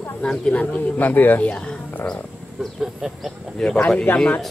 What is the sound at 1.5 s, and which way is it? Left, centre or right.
Speech, centre.